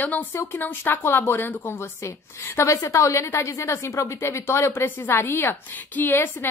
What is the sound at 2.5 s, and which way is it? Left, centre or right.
A woman's voice, left.